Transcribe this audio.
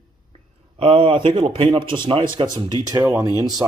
I think it'll paint up just nice. Got some detail on the inside.